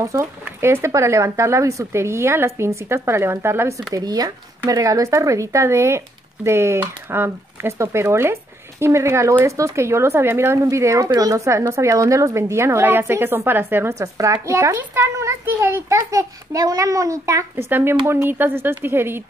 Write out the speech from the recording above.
Este para levantar la bisutería, las pincitas para levantar la bisutería. Me regaló esta ruedita de estoperoles. Y me regaló estos que yo los había mirado en un video, pero no sabía dónde los vendían. Ahora ya sé que son para hacer nuestras prácticas. Y aquí están unas tijeritas de una monita. Están bien bonitas estas tijeritas.